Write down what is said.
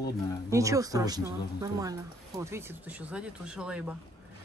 Ничего страшного, нормально. Вот, видите, тут еще сзади тоже лейба.